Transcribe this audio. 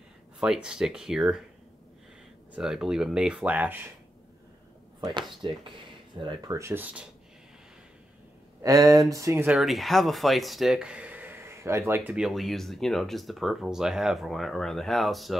Fight stick here. So I believe a Mayflash fight stick that I purchased. And seeing as I already have a fight stick, I'd like to be able to use, you know, just the peripherals I have around the house.